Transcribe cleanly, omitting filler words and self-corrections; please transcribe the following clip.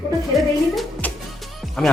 ওটা ছেড়ে দেয়নি তো। আমি।